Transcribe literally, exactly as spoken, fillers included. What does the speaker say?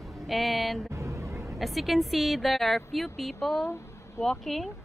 And as you can see, there are few people walking.